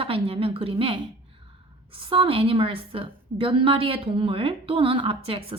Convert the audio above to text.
있냐면 그림에 some animals, 몇 마리의 동물 또는 objects.